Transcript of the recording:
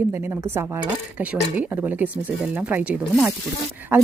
തന്നെ നമുക്ക് സവാള, കശുവണ്ടി, അതുപോലെ കിസ്മിസ് ഇതെല്ലാം ഫ്രൈ ചെയ്തൊന്ന് മാറ്റി കൊടുക്കാം.